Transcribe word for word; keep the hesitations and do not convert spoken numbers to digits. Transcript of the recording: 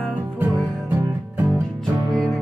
California. She took me to.